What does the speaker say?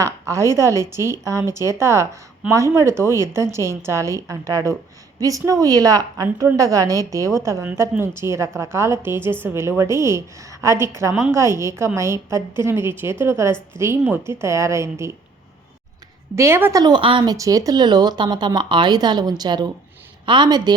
ఆయుధాలిచ్చి ఆమె చేత మహిమడితో యుద్ధం చేయించాలి అంటాడు. విష్ణువు ఇలా అంటుండగానే దేవతలందరి నుంచి రకరకాల తేజస్సు వెలువడి అది క్రమంగా ఏకమై 18 చేతులు గల స్త్రీమూర్తి తయారైంది. దేవతలు ఆమె చేతులలో తమ తమ ఆయుధాలు ఉంచారు. ఆమె.